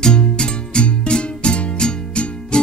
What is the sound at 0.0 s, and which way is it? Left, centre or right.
Music, left.